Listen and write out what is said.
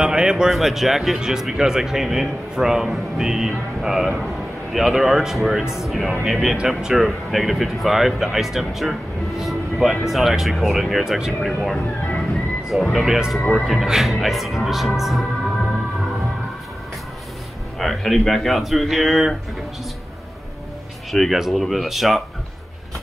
I am wearing my jacket just because I came in from the other arch where it's, you know, ambient temperature of negative 55, the ice temperature. But it's not actually cold in here, it's actually pretty warm. So nobody has to work in icy conditions. All right, heading back out through here. I can just show you guys a little bit of the shop.